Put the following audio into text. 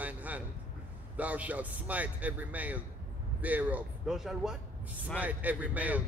Thine hand, thou shalt smite every male thereof. Thou shalt what? Smite every male.